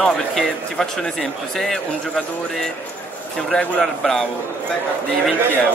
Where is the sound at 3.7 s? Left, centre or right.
Centre.